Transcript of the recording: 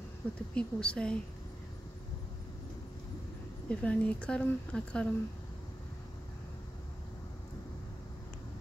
What the people say. If I need to cut them, I cut them.